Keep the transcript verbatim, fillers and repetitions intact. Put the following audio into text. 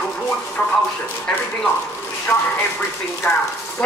Towards propulsion. Everything off. Shut everything down.